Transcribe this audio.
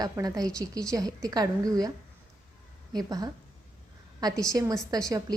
आपण आता ही चिक्की जी आहे ती काढून घेऊया. हे पहा, अतिशय मस्त अशी आपली.